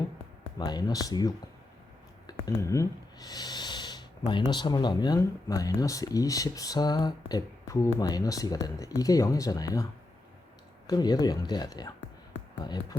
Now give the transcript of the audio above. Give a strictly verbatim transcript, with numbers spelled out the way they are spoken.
마이너스 육은 마이너스 삼을 넣으면 마이너스 이십사 에프 마이너스 이가 되는데 이게 영이잖아요. 그럼 얘도 영 돼야 돼요. 아, F.